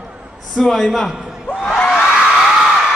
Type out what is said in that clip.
สวยมาก。